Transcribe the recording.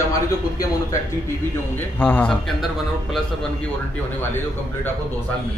हमारे जो खुद के मैन्युफैक्चरिंग टीवी जो होंगे, सबके अंदर 1 + 1 की वारंटी होने वाली है, जो कंप्लीट आपको 2 साल मिलेगी।